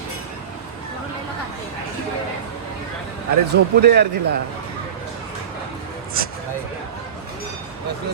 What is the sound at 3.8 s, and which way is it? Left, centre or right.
Speech, right.